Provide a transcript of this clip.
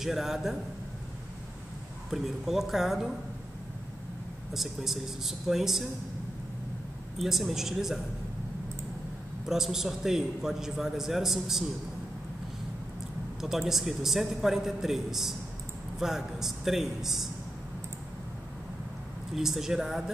Gerada, primeiro colocado, na sequência lista de suplência e a semente utilizada. Próximo sorteio, código de vaga 055. Total de inscritos 143, vagas 3. Lista gerada.